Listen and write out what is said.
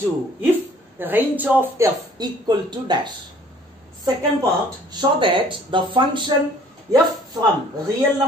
2 if range of f equal to dash. Second part, show that the function f from real